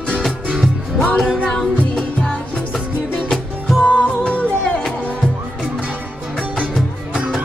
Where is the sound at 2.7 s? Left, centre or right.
Centre.